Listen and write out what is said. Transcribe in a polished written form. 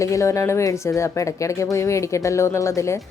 കിലോനാണ് മേടിച്ചത്. അപ്പോൾ ഇടയ്ക്കിടയ്ക്ക് പോയി മേടിക്കണ്ടല്ലോ എന്നുള്ളതിൽ.